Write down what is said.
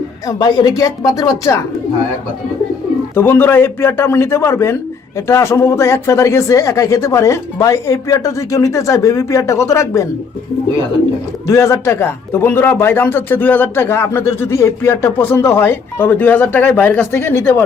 ভাই, এটা কি এক বাতের বাচ্চা? হ্যাঁ, এক বাতের বাচ্চা। তো বন্ধুরা, এই পেয়ারটা আপনি নিতে পারবেন। এটা সম্ভবত এক ফেদার গেছে, একাই খেতে পারে। ভাই, এই পেয়ারটা যদি কেউ নিতে চায়, বেবি পেয়ারটা কত রাখবেন? 2000 টাকা। 2000 টাকা। তো বন্ধুরা, ভাই দাম চাচ্ছে 2000 টাকা। আপনাদের যদি এই পেয়ারটা পছন্দ হয় তবে 2000 টাকায় ভাইয়ের কাছ থেকে নিতে পারবেন।